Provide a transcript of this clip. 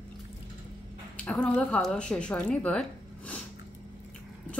এখন আমাদের খাওয়া দাওয়া শেষ হয়নি, বাট।